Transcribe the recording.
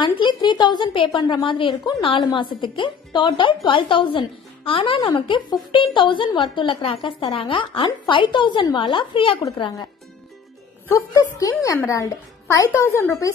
Monthly 3000 பே பண்ற மாதிரி இருக்கும். 4 மாசத்துக்கு டோட்டல் 12,000. ஆனா நமக்கு 15,000 ஒர்த்துள்ள கிராக்கர்ஸ் தராங்க அண்ட் 5,000 வாலா ஃப்ரீயா கொடுக்குறாங்க. Fifth scheme Emerald. 5000 rupees.